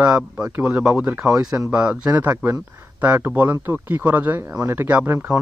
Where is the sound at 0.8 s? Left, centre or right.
Centre.